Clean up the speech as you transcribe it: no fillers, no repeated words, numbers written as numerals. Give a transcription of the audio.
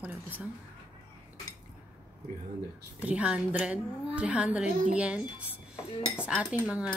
300. 300 yen sa ating mga.